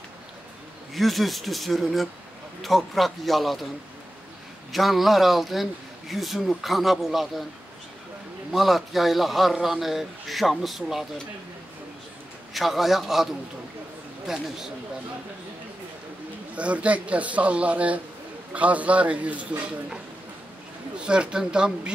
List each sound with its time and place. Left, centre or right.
0.9 s speech: centre
4.7 s speech: centre
8.5 s speech: centre
12.5 s speech: centre
16.5 s a man's voice: right
21.0 s speech: centre